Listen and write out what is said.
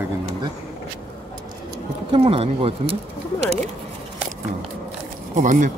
알겠는데? 포켓몬 아닌 것 같은데? 포켓몬 아니야? 어. 맞네.